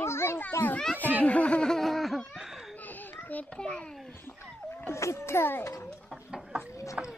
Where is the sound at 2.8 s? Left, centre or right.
Left.